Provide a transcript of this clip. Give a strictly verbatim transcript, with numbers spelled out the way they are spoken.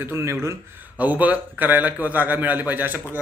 निवडून उभं करायला किंवा जागा मिळाली पाहिजे अशा.